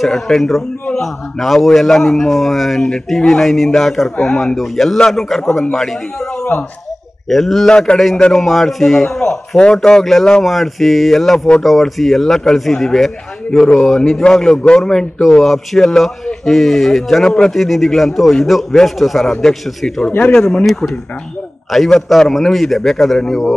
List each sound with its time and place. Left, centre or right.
0.0 s a man's voice: centre
7.2 s a man's voice: centre
7.7 s speech: centre
8.2 s a man's voice: centre
20.6 s a man's voice: centre